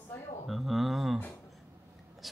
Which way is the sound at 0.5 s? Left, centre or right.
Centre.